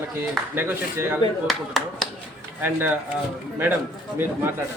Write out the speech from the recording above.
మనకి నెగోషియేట్ చేయాలని కోరుకుంటున్నాం. అండ్ మేడం, మీరు మాట్లాడారు.